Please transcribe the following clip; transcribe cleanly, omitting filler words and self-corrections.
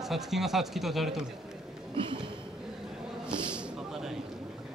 さつきがさつきとじゃれとる。パパだよ。